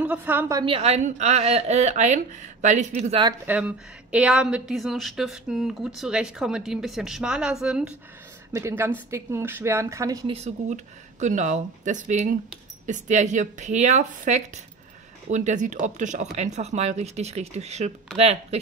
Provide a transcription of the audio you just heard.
Farben bei mir ein, weil ich, wie gesagt, eher mit diesen Stiften gut zurechtkomme, die ein bisschen schmaler sind. Mit den ganz dicken, schweren kann ich nicht so gut. Genau, deswegen ist der hier perfekt und der sieht optisch auch einfach mal richtig, richtig